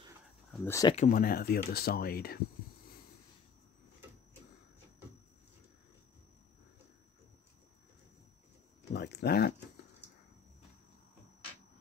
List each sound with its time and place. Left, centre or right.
0.5 s speech: centre
0.9 s speech: left
8.9 s a sound: left